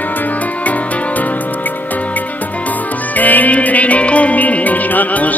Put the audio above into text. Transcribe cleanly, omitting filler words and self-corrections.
Sempre incomincia.